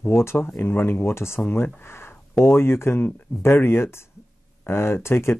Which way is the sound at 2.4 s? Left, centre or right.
Left.